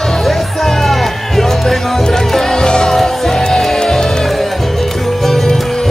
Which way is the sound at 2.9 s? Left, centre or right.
Centre.